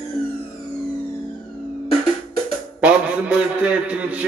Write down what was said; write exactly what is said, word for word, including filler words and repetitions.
Bamsımın.